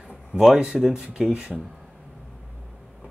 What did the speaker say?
Voice Identification.